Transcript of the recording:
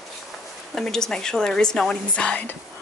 Let me just make sure there is no one inside.